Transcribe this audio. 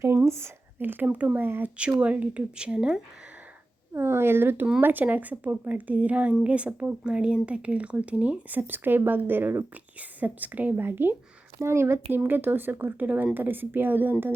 Friends, welcome to my Achu World YouTube channel. ಎಲ್ಲರೂ ತುಂಬ ಚೆನ್ನಾಗಿ ಸಪೋರ್ಟ್ ಮಾಡ್ತಿದ್ದೀರಾ, ಹಂಗೆ ಸಪೋರ್ಟ್ ಮಾಡಿ ಅಂತ ಕೇಳ್ಕೊಳ್ತೀನಿ. ಸಬ್ಸ್ಕ್ರೈಬ್ ಆಗದೆ ಇರೋರು ಪ್ಲೀಸ್ ಸಬ್ಸ್ಕ್ರೈಬ್ ಆಗಿ. ನಾನು ಇವತ್ತು ನಿಮಗೆ ತೋರ್ಸೋಕೆ ಹೊರಟಿರುವಂಥ ರೆಸಿಪಿ ಯಾವುದು ಅಂತಂದರೆ.